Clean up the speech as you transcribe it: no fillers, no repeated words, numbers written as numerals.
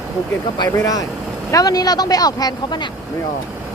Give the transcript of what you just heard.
ภูเก็ตก็ไปไม่ได้ แล้ววันนี้เราต้องไปออกแทนเขาปะเนี่ย ไม่ออก